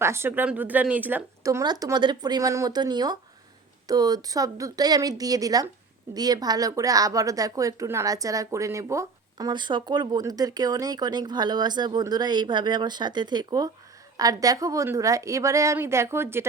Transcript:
500 গ্রাম দুধটা নিয়েছিলাম, তোমরা তোমাদের পরিমাণ মতো নিও। তো সব দুধটাই আমি দিয়ে দিলাম। দিয়ে ভালো করে আবারও দেখো একটু নাড়াচাড়া করে নেব। আমার সকল বন্ধুদেরকে অনেক অনেক ভালোবাসা বন্ধুরা, এইভাবে আমার সাথে থেকো। আর দেখো বন্ধুরা, এবারে আমি দেখো যেটা